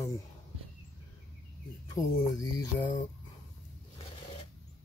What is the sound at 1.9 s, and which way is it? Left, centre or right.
Speech, centre.